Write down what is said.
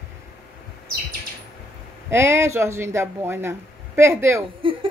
É, Jorginho da Boina. Perdeu.